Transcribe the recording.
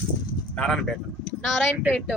Narayanpet. Narayanpet.